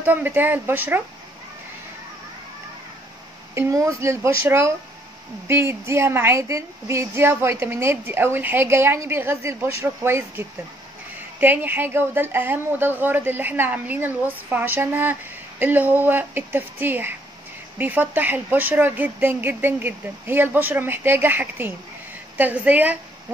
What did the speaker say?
بتاع البشرة، الموز للبشرة بيديها معادن، بيديها فيتامينات، دي أول حاجة، يعني بيغذي البشرة كويس جدا. تاني حاجة وده الأهم وده الغرض اللي إحنا عاملين الوصفة عشانها، اللي هو التفتيح. بيفتح البشرة جدا جدا جدا. هي البشرة محتاجة حاجتين: تغذية.